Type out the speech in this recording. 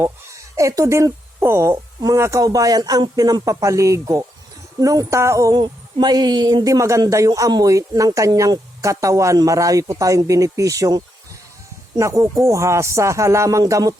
Ito din po, mga kaubayan, ang pinampapaligo nung taong may hindi maganda yung amoy ng kanyang katawan. Marami po tayong benepisyong nakukuha sa halamang gamot.